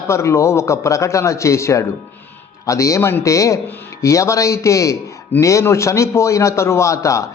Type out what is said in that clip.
పేపర్లో ఒక ప్రకటన చేశాడు. అదేమంటే, ఎవరైతే నేను చనిపోయిన తరువాత